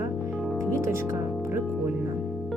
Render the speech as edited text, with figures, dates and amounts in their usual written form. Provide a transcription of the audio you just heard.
Квіточка прикольна.